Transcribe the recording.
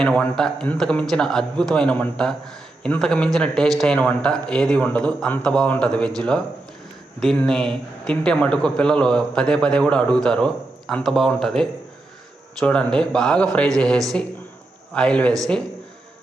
వంట, ఇంతకు మించిన అద్భుతమైన వంట, ఇంతకు మించిన టేస్ట్ అయిన వంట ఏది ఉండదు. అంత బాగుంటుంది వెజ్లో. దీన్ని తింటే మటుకు పిల్లలు పదే పదే కూడా అడుగుతారు, అంత బాగుంటుంది. చూడండి, బాగా ఫ్రై చేసేసి ఆయిల్ వేసి.